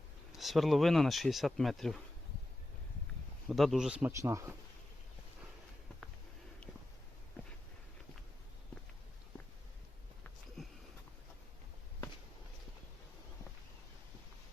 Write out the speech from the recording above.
Сверловина на 60 метрів. Вода дуже смачна.